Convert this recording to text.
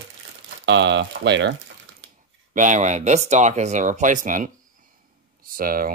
Later. But anyway, this dock is a replacement. So.